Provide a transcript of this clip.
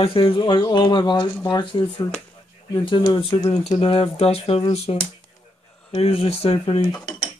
Games, like all my box games for Nintendo and Super Nintendo have dust covers, so they usually stay pretty.